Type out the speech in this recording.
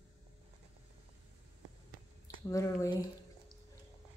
Literally.